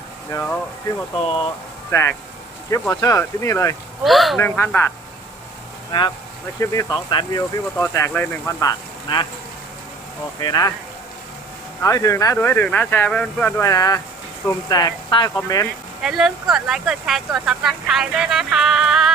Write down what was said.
เดี๋ยวพี่โมโตแจก gift voucher ที่นี่เลย 1,000 บาทนะครับและคลิปนี้ 200,000 วิว พี่โมโตแจกเลย 1,000 บาทนะ โอเคนะ เอาให้ถึงนะ ดูให้ถึงนะ แชร์ไปเพื่อนๆด้วยนะ สุ่มแจกใต้คอมเมนต์ อย่าลืมกดไลค์ กดแชร์ กด subscribe ด้วยนะคะ